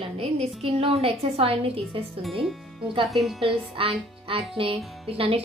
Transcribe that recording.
అండి. ఇది స్కిన్లో ఉండే ఎక్సెస్ ఆయిల్ని తీసేస్తుంది. ఇంకా పింపుల్స్, యాక్నే వీటిని.